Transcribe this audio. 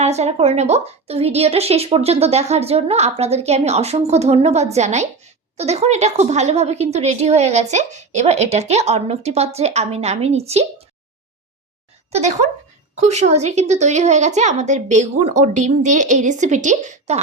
নাড়াচাড়া করে নেব। তো ভিডিওটা শেষ পর্যন্ত দেখার জন্য আপনাদেরকে আমি অসংখ্য ধন্যবাদ জানাই। তো দেখুন, এটা খুব ভালোভাবে কিন্তু রেডি হয়ে গেছে। এবার এটাকে অন্য একটি পাত্রে আমি নামিয়ে নিচ্ছি। তো দেখুন, খুব সহজেই কিন্তু তৈরি হয়ে গেছে আমাদের বেগুন ও ডিম দিয়ে এই রেসিপিটি। তো।